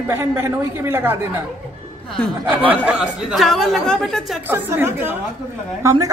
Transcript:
बहन बहनोई के भी लगा देना। चावल लगाओ बेटा, चक से। हमने।